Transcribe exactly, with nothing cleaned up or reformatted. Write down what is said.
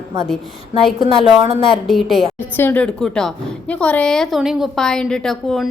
മതി. നയിക്ക് നല്ലോണം നരടിയിട്ടേ അരച്ചുകൊണ്ട് എടുക്കും കേട്ടോ. ഇനി കുറേ തുണിയും കുപ്പായുണ്ട് കേട്ടോ.